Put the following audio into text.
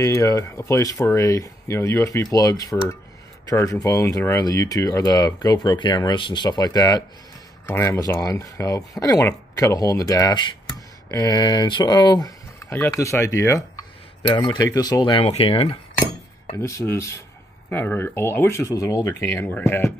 A place for a, you know, USB plugs for charging phones and around the YouTube or the GoPro cameras and stuff like that on Amazon. I didn't want to cut a hole in the dash, and so I got this idea that I'm going to take this old ammo can, and this is not a very old. I wish this was an older can where it had.